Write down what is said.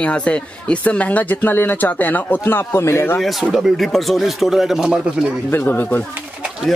यहाँ से इससे महंगा जितना लेना चाहते हैं ना उतना आपको मिलेगा। सूटा ब्यूटी परसोनिस टोटल आइटम हमारे पास मिलेगी। बिल्कुल बिल्कुल। ये।